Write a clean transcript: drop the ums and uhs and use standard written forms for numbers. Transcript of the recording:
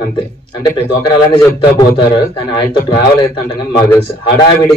అంతే. అంటే ప్రతి ఒక్కరు అలానే చెప్తా పోతారు, కానీ ఆయనతో ట్రావెల్ అవుతా అంటాం కానీ మాకు తెలుసు హడావిడి.